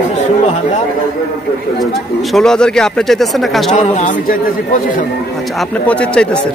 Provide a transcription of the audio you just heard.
16,000। 16,000 কি আপনি চাইতেছেন না কাস্টমার? আমি চাইতেছি 25,000। আচ্ছা, আপনি 25 চাইতেছেন।